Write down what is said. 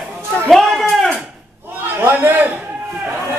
Lineman! Lineman!